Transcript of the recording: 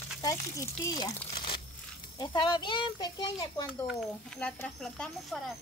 Está chiquitilla. Estaba bien pequeña cuando la trasplantamos para